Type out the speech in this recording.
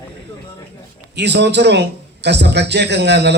ఈ సంవత్సరం కాస్త ప్రత్యేకంగా.